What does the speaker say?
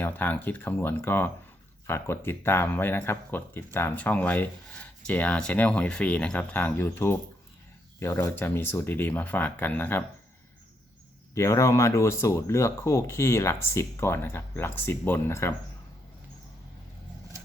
นวทางคิดคำนวณก็ ฝากกดติดตามไว้นะครับ กดติดตามช่องไว้ JR Channel หวยฟรีนะครับทาง YouTube เดี๋ยวเราจะมีสูตรดีๆมาฝากกันนะครับ เดี๋ยวเรามาดูสูตรเลือกคู่คี่หลัก 10 ก่อนนะครับ หลัก 10 บนนะครับ